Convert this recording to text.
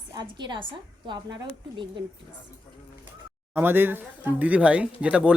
আজকের আসা, তো আপনারাও একটু দেখবেন প্লিজ। আমাদের দিদিভাই যেটা বললেন।